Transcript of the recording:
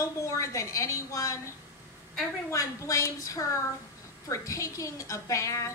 More than anyone. Everyone blames her for taking a bath.